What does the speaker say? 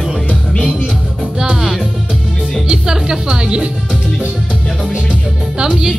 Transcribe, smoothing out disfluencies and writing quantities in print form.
Мини Да. и музей. И саркофаги. Отлично. Я там еще не был. Там есть.